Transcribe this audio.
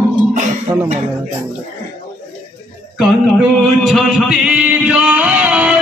କାନ୍ଦୁଛନ୍ତି।